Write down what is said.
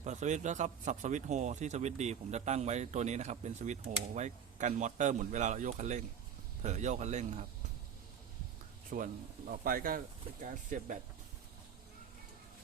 เปิดสวิตช์แล้วครับสับสวิตช์โฮที่สวิตช์ D ผมจะตั้งไว้ตัวนี้นะครับ เป็นสวิตช์โฮไว้กันมอเตอร์หมุนเวลาเราโยกคันเร่ง เผลอโยกคันเร่งนะครับ ส่วนต่อไปก็เป็นการเสียบแบต